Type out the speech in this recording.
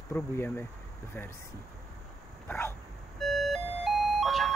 Próbujemy wersji Pro.